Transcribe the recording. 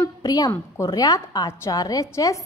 प्रियम कुर्यात आचार्य च।